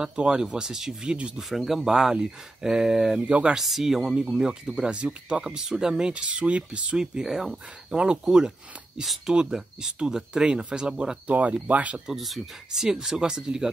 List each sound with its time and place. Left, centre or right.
0.0 s speech: centre
1.5 s speech: centre
3.2 s speech: right
3.5 s speech: centre
9.0 s speech: centre
9.3 s speech: centre
11.2 s speech: right
12.1 s speech: centre